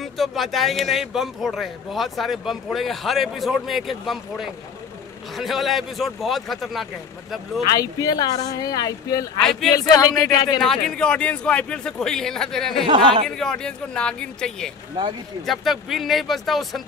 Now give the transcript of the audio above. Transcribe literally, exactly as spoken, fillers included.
हम तो बताएंगे नहीं, बम फोड़ रहे हैं, बहुत सारे बम फोड़ेंगे। हर एपिसोड में एक एक बम फोड़ेंगे। आने वाला एपिसोड बहुत खतरनाक है। मतलब लोग I P L आ रहा है, I P L I P L से हम नहीं डरते। नागिन के ऑडियंस को I P L से कोई लेना देना नहीं। नागिन के ऑडियंस को नागिन चाहिए। जब तक बिन नहीं बजता वो।